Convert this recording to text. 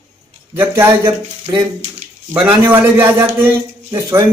जब चाहे जब प्रेम बनाने वाले भी आ जाते हैं, स्वयं।